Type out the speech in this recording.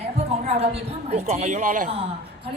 อำเภอของเราเรามีผ้าไหม โอ้กล่องอะไรอยู่รอเลย เขา